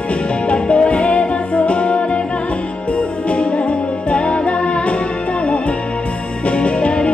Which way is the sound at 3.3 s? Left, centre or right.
Left.